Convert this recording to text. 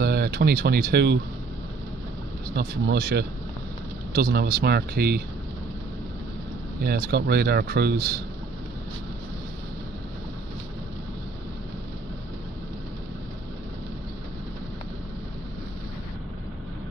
2022. It's not from Russia. Doesn't have a smart key. Yeah, it's got radar cruise.